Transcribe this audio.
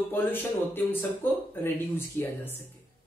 Pollution होते हैं उन सबको रिड्यूस किया जा सके।